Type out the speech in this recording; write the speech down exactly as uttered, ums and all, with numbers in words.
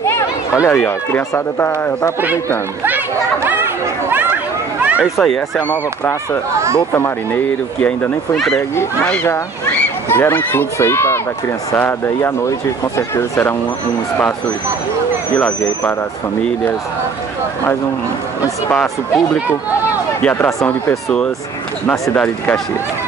Olha aí, ó, a criançada tá, já tá aproveitando. É isso aí, essa é a nova praça do Tamarineiro, que ainda nem foi entregue, mas já gera um fluxo aí pra, da criançada, e à noite com certeza será um, um espaço de lazer aí para as famílias, mais um, um espaço público de atração de pessoas na cidade de Caxias.